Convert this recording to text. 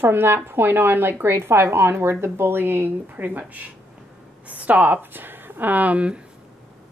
From that point on, like grade 5 onward, the bullying pretty much stopped.